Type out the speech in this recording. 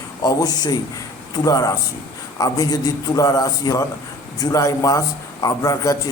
অবশ্যই তুলা রাশি। আপনি যদি তুলা রাশি হন, জুলাই মাস আপনার কাছে।